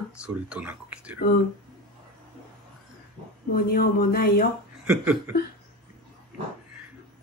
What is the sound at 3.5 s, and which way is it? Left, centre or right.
Speech, left.